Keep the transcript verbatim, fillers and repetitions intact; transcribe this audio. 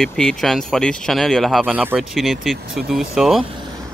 Patrons for this channel, you'll have an opportunity to do so.